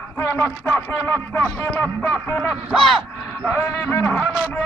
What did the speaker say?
في مقطع في مقطع في مقطع في مقطع علي بن حمد.